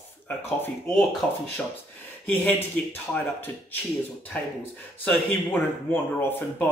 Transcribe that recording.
coffee or coffee shops. He had to get tied up to chairs or tables so he wouldn't wander off and